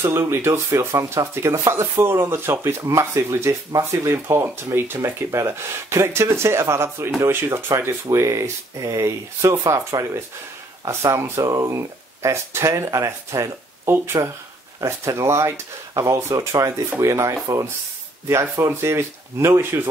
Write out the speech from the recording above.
Absolutely does feel fantastic, and the fact the phone on the top is massively, massively important to me to make it better. Connectivity, I've had absolutely no issues. I've tried this with so far I've tried it with a Samsung S10, an S10 Ultra, an S10 Lite. I've also tried this with an iPhone, the iPhone series, no issues.